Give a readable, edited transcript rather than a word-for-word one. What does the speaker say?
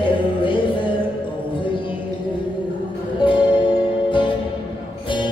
A river over you.